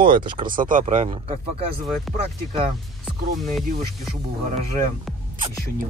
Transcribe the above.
Это ж красота, правильно? Как показывает практика, скромные девушки шубу в гараже еще не